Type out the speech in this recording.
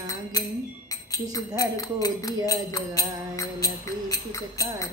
नागिन विषधर को दिया जगाए। लगी फुचकार।